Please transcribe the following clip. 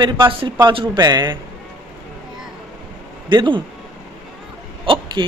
मेरे पास सिर्फ 5 रुपए हैं, दे दूं? ओके।